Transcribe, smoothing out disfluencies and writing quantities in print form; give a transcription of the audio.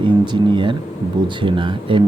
Engineer বোঝে না।